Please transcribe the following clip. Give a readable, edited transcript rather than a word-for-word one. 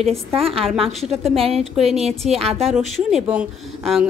বেরেস্তা। আর মাংসটা তো ম্যারিনেট করে নিয়েছি আদা, রসুন এবং